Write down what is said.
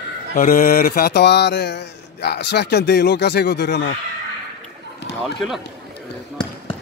Hörður, þetta var ja, svekkjandi í lokasekúndur hérna. Já, algjörlega.